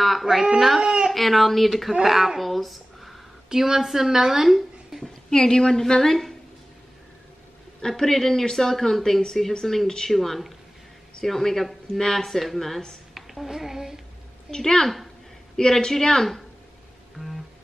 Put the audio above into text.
Not ripe enough, and I'll need to cook the apples. Do you want some melon? Here, do you want the melon? I put it in your silicone thing so you have something to chew on, so you don't make a massive mess. Chew down. You got to chew down.